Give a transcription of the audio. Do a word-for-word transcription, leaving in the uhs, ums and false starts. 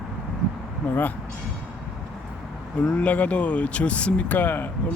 뭐가? 올라가도 좋습니까?